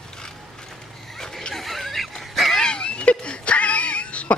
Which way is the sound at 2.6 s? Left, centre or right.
Left.